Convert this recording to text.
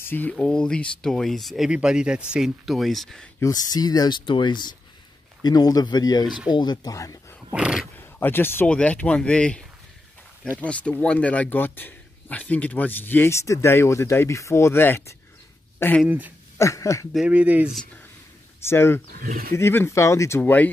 See all these toys, everybody that sent toys, you'll see those toys in all the videos all the time. I just saw that one there. That was the one that I got, I think it was yesterday or the day before that. And there it is. So it even found its way.